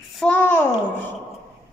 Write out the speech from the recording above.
4.